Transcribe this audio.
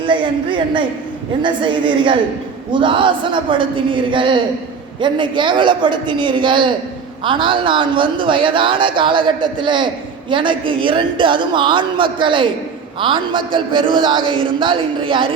இல்லை என்று என்னை என்ன செய்தீர்கள்? உதாசனப்படுத்தினீர்கள், என்னை கேவலப்படுத்தினீர்கள். ஆனால் நான் வந்து வயதான காலகட்டத்தில் எனக்கு இரண்டு, அதுவும் ஆண் மக்கள் பெறுவதாக இருந்தால் இன்றைய